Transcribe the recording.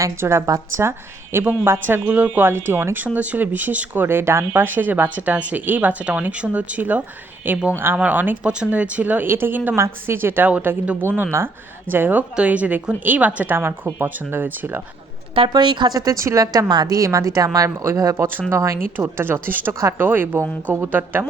একজোড়া বাচ্চা এবং বাচ্চাগুলোর কোয়ালিটি অনেক সুন্দর ছিল। বিশেষ করে ডান পাশে যে বাচ্চাটা আছে, এই বাচ্চাটা অনেক সুন্দর ছিল এবং আমার অনেক পছন্দ হয়েছিল। এটা কিন্তু মাক্সি যেটা, ওটা কিন্তু বুনো না। যাই হোক, তো এই যে দেখুন, এই বাচ্চাটা আমার খুব পছন্দ হয়েছিল। তারপরে এই খাঁচাতে ছিল একটা মাদি। এই মাদিটা আমার ওইভাবে পছন্দ হয়নি, ঠোঁটটা যথেষ্ট খাটো এবং কবুতরটা।